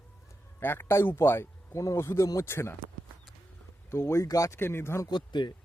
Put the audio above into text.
একটাই উপায়, কোনো ওষুধে মরছে না, তো ওই গাছকে নিধন করতে।